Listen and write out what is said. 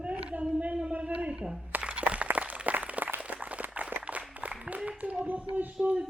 Загуменна Маргарита. Директор обласної школи.